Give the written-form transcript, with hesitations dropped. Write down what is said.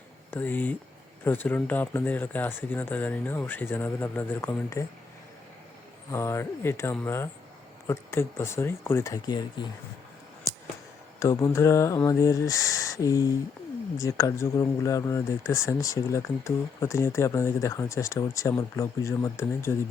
তো এই প্রচলনটা আপনাদের এলাকায় আছে কিনা তা জানি না, অবশ্যই জানাবেন আপনাদের কমেন্টে। আর এটা আমরা প্রত্যেক বছরই করে থাকি আর কি। তো বন্ধুরা, আমাদের এই যে কার্যক্রমগুলো আপনারা দেখতেছেন সেগুলো কিন্তু প্রতিনিয়তই আপনাদেরকে দেখানোর চেষ্টা করছি আমার ব্লগ ভিডিওর মাধ্যমে। যদি